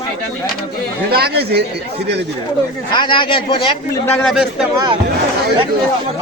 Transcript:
যেটা আগে সিরিয়ালে দিবে। আগে একবার 1 মিনিট লাগে না বেচতে আমার।